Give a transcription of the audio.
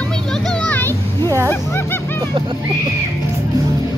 We look alike. Yes.